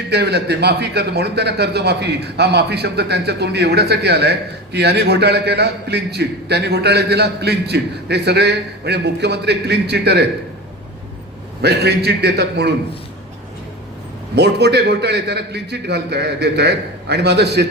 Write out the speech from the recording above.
द्यावी लागते. माफी कर्ज म्हणून त्यांना कर्जमाफी, हा माफी शब्द त्यांच्या तोंडी एवढ्यासाठी आलाय की यांनी घोटाळा केला, क्लीन चिट, त्यांनी घोटाळा केला, क्लीन चिट. हे सगळे म्हणजे मुख्यमंत्री क्लीन चिटर आहेत, म्हणजे क्लीन चिट देतात म्हणून मोठमोठे घोटाळे त्यांना क्लीन चिट घालताय, देतायत आणि माझं.